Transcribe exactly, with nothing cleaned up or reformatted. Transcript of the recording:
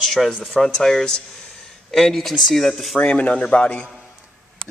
Tread as the front tires, and you can see that the frame and underbody